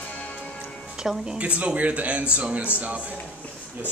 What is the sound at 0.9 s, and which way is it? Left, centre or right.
Music, centre.